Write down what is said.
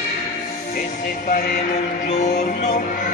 E se faremo un giorno.